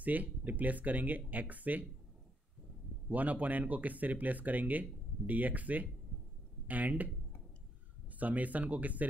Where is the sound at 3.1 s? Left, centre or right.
Right.